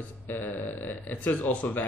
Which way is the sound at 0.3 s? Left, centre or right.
Left.